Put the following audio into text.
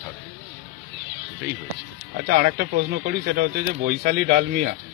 থাকে, এটাই হয়েছে। আচ্ছা, আর একটা প্রশ্ন করি, সেটা হচ্ছে যে বৈশালী ডালমিয়া।